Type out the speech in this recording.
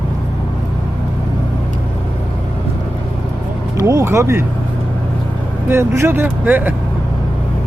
오, 가비. 네, 누셔도 돼요. 네.